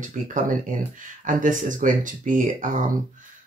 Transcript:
To be coming in, and this is going to be